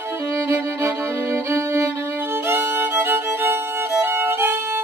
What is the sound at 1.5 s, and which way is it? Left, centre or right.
Violin, right.